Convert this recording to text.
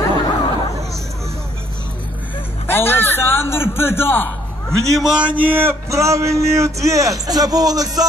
Олександр Педан. Внимание, правильний ответ! Це був Олександр.